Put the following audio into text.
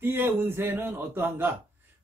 띠의 운세는 어떠한가?